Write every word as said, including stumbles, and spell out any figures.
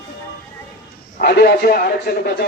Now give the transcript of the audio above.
आदिवासी आरक्षण बचाव.